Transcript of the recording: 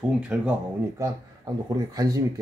좋은 결과가 오니까 아무튼 그렇게 관심 있게.